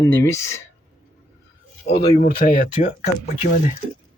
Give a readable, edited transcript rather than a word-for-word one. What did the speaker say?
Annemiz. O da yumurtaya yatıyor. Kalk bakayım hadi.